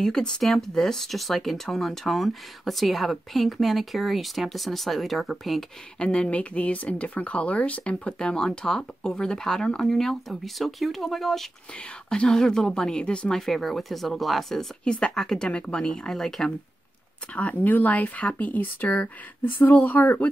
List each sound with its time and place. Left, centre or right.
0.0 s speech: centre
5.9 s speech: left; by 11.4 s centre
12.1 s speech: centre
13.4 s speech: centre
14.9 s speech: centre
17.4 s speech: left